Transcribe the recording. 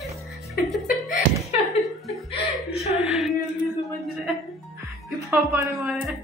समझ रहे हैं कि पापा ने मारा है।